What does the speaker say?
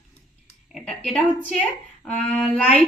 এটা হচ্ছে লাইট।